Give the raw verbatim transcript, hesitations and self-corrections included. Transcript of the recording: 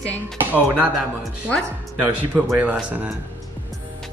Oh, not that much. What? No, she put way less in it.